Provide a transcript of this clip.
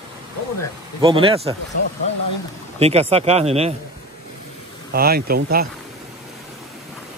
Vamos nessa. Vamos nessa? Tem que assar carne, né? Ah, então tá.